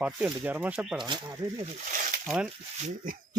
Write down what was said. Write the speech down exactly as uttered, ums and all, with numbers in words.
പട്ടിയുണ്ട്, German ഷെപ്പേർഡാണ് അവൻ.